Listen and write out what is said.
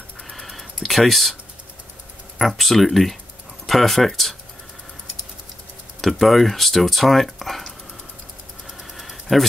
The case, absolutely perfect. The bow still tight.